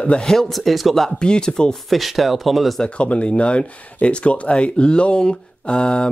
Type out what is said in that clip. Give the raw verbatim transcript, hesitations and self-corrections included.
The hilt, it's got that beautiful fishtail pommel, as they're commonly known. It's got a long um,